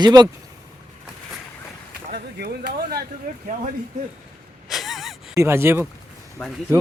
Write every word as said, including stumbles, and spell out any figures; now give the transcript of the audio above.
भाजी बघ. घेऊन जाऊ नाही तर ठेवा. ती भाजी आहे बघ.